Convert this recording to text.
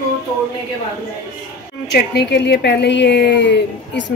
तो तोड़ने के बाद हम चटनी के लिए पहले ये इस।